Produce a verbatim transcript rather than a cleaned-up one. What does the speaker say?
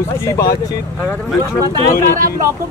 उसकी बातचीत कुछ हो रही थी।